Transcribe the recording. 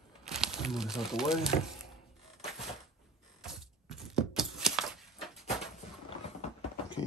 Move this out the way. Okay.